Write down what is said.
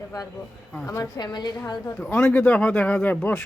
পারবো, আমার ফ্যামিলির হাল ধরতে। তো অনেকে তো আবার দেখা যায় বয়স।